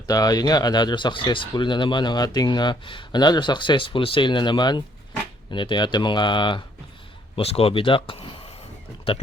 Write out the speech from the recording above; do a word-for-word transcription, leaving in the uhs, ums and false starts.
At uh, yun nga, another successful na naman ang ating uh, another successful sale na naman. And ito yung ating mga Muscovy duck.